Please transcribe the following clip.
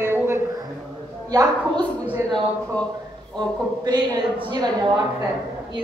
Je uvek jako uzbuđena oko priređivanja ovakve.